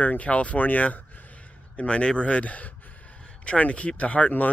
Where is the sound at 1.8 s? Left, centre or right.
Left.